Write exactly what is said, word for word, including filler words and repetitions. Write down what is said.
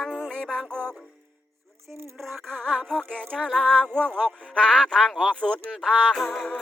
งในบางกอก ส่วนสิ้นราคาพ่อแก่ชาลาห่วงหอก หาทางออกสุดทาง